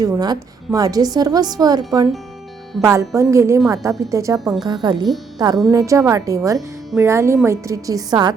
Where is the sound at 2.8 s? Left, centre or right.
Centre.